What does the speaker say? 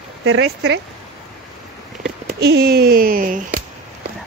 Terrestre. Y